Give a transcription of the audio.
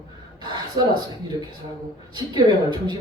다 써놨어요. 이렇게 살고 십계명을 중심.